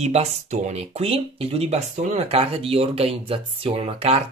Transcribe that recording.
Bastoni. Qui il 2 di bastoni è una carta di organizzazione, una carta